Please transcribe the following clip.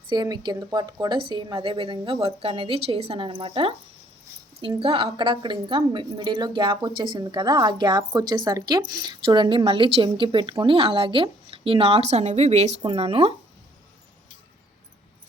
Same ఈ కింద part కూడా సేమ్ అదే విధంగా వర్క్ అనేది చేశాను అనమాట. ఇంకా అక్కడక్కడ ఇంకా మిడిల్లో గ్యాప్ వచ్చేసింది కదా, ఆ గ్యాప్కి వచ్చేసరికి చూడండి మళ్ళీ చెమ్కి పెట్టుకొని అలాగే ఈ నాట్స్ అనేవి వేసుకున్నాను.